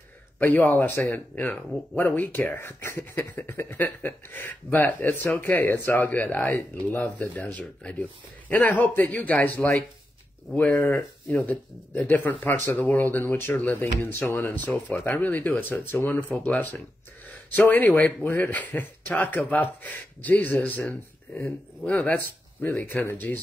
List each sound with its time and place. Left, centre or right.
0.4 s speech: left
14.0 s speech: left
22.8 s speech: left